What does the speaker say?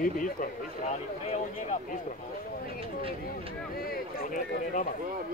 Ispravno, ispravno. Ali pre on njega Ispravno. On je nama.